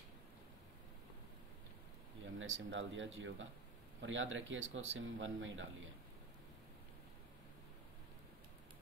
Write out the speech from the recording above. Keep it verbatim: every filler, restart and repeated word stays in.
ये हमने सिम डाल दिया जियो का, और याद रखिए इसको सिम वन में ही डालिए।